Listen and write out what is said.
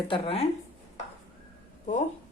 எடுத்துட்றேன். இப்போது.